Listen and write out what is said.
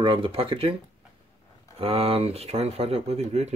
Around the packaging and try and find out where the ingredients.